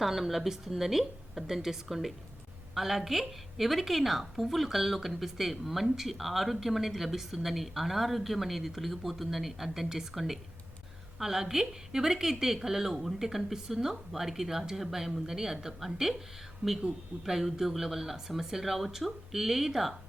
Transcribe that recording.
స్థానం లభిస్తుందని అర్థం చేసుకోండి. అలాగే ఎవరికైనా పువ్వులు కలలో కనిపిస్తే మంచి ఆరోగ్యం అనేది లభిస్తుందని, అనారోగ్యం అనేది తొలగిపోతుందని అర్థం చేసుకోండి. అలాగే ఎవరికైతే కలలో ఒంటె కనిపిస్తుందో వారికి రాజభయం ఉందని అర్థం. అంటే మీకు పై ఉద్యోగుల వల్ల సమస్యలు రావచ్చు, లేదా